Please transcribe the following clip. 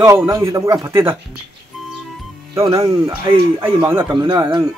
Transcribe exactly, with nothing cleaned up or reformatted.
ꯏꯇꯥꯎ ꯅꯪꯁꯤ ꯅꯕꯨꯛ ꯌꯥꯝ ꯐꯠꯇꯦꯗ ꯏꯇꯥꯎ ꯅꯪ ꯑꯩ ꯑꯩ ꯃꯥꯡꯗ ꯇꯝꯗꯅ ꯅꯪ।